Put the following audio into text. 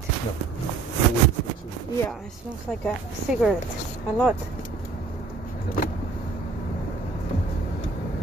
No. Yeah, it smells like a cigarette. A lot.